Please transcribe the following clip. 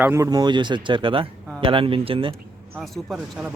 Robin hood movie చూసి వచ్చారు కదా, ఎలా అనిపించింది? సూపర్, చాలా.